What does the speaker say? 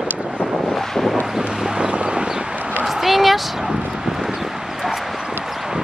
Costiñas.